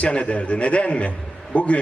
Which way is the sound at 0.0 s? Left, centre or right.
Left.